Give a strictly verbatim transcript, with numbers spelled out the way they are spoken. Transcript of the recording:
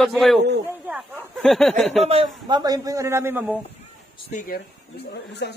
Po kayo. Ay, mama, mama, yun po yung ano namin, ma'am, oh. Sticker. Gusto, gusto.